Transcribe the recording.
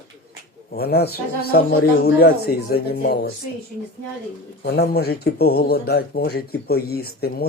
Вона Каже, вона вже там саморегуляцією дома, займалася. Шею еще не сняли. Вона може і поголодати, може і поїсти, може.